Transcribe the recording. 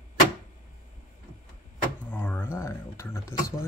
All right, we'll turn it this way.